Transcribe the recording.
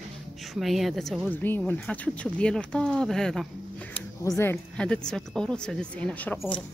شوف معايا هذا تا هو زوين، حتى الثوب ديالو رطاب، هذا غزال. هذا 9 اورو 99، 10 اورو.